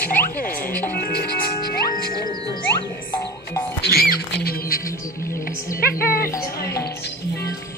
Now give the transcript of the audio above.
So.